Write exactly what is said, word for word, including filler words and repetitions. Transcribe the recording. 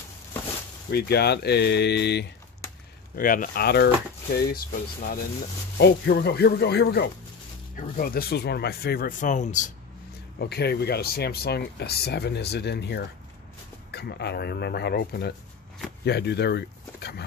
We got a we got an Otter case, but it's not in. Oh, here we go, here we go, here we go. Here we go. This was one of my favorite phones. Okay, we got a Samsung S seven. Is it in here? Come on, I don't even remember how to open it. Yeah, I do. There we go. Come on.